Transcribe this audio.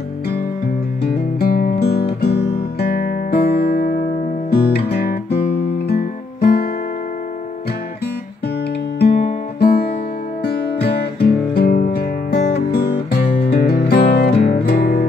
(no speech)